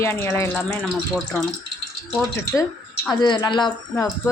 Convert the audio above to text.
பிரியாணி இலை எல்லாமே நம்ம போட்டுறணும். போட்டுட்டு அது நல்லா.